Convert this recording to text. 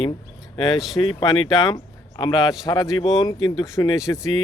সেই পানিটা আমরা সারা জীবন কিন্তু শুনে এসেছি।